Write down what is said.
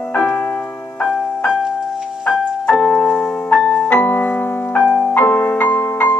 (no speech)